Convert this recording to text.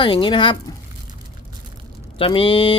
อย่างนี้นะครับ จะมี